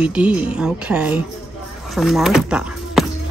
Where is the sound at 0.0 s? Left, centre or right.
Centre.